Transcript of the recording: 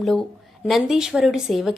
నందీశ్వరుడి సేవ.